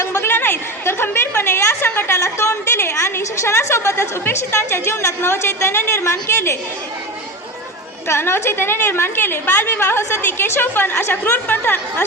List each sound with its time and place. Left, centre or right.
0.0 s a woman's voice: left
8.0 s a woman's voice: left